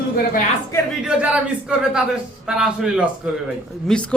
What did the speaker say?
শুরু করে ভাই, আজকের ভিডিও যারা মিস করবে তারা আসলে লস করবে ভাই। মিস।